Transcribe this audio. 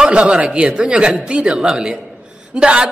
Lah baragiah tu nyo ganti dek Allah baliak. Ndak